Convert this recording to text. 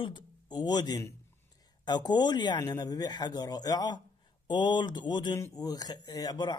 Wooden. A cool يعني أنا ببيع حاجة رائعة. Old wooden عبارة.